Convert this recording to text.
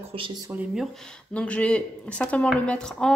Accroché sur les murs. Donc je vais certainement le mettre en